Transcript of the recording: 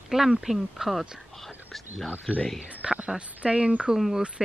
Glamping pod. Oh, it looks lovely. Part of our Stay in Cornwall.